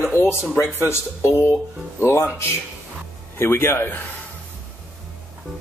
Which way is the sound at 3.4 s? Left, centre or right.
Left.